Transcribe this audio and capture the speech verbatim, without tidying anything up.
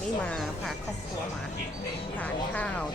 นี่มาพาครอบครัวมา ทานข้าว。